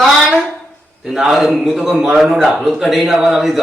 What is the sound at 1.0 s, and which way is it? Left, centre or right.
A man's voice, centre.